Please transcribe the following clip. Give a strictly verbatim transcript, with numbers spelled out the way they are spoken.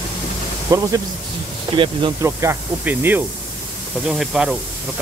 Quando você estiver precisando trocar o pneu, fazer um reparo, trocar.